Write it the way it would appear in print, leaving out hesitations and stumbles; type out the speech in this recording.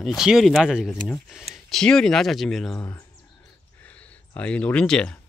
지열이 낮아지거든요. 지열이 낮아지면은, 이 노린재.